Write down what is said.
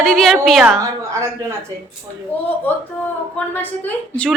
দিদি আর প্রিয়া। আর আরেকজন আছে। ও তো কোন মাসে তুই?